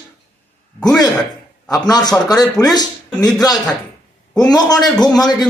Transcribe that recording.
ঘুমিয়ে থাকে, আপনার সরকারের পুলিশ নিদ্রায় থাকে। কুম্ভকর্ণের ঘুম ভাঙে কিন্তু।